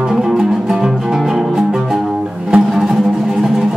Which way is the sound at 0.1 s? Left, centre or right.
Centre.